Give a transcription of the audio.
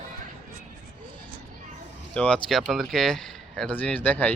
তো আজকে আপনাদেরকে একটা জিনিস দেখাই।